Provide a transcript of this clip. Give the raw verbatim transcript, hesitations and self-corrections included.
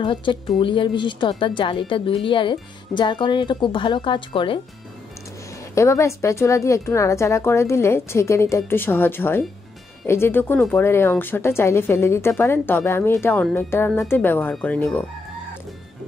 হচ্ছে two layer বিশিষ্ট, অর্থাৎ জালিটা দুই লেয়ারের, যার কারণে এটা খুব ভালো কাজ করে। এভাবে স্প্যাচুলা দিয়ে একটু নাড়াচাড়া করে দিলে ছেঁকে নিতে একটু সহজ হয়। এই যে দেখুন, উপরের এই অংশটা চাইলে ফেলে দিতে পারেন, তবে আমি এটা অন্য একটা রান্নাতে ব্যবহার করে নিব।